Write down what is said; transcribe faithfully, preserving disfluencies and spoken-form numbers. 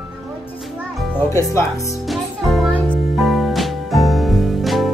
I want to slice. Okay, slice. That's a one.